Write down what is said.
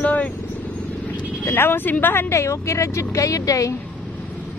Lord. Tanawang simbahan day, okay ra jud kayo day.